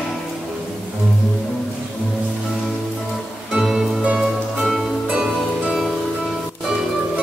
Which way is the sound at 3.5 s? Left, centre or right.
Centre.